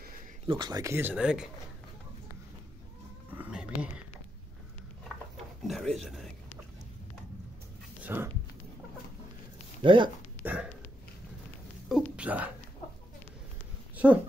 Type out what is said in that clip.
Looks like here's an egg. Maybe. There is an egg. So. Yeah. Oops. So.